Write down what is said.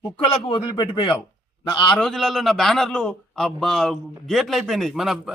కుక్కలకు వదిలిపెట్టిపోయావు. ఆ రోజులలో నా బ్యానర్లు గేట్లు అయిపోయినాయి. మన